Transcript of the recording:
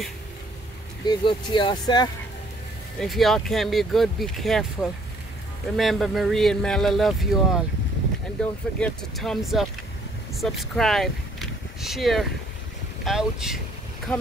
Be good to yourself. If y'all can't be good, be careful. Remember, Marie and Mel, I love you all. And don't forget to thumbs up, subscribe, share. Ouch.